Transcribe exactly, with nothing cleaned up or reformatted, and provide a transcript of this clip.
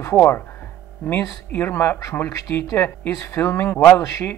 Four. Miss Irma Šmulkštytė is filming while she.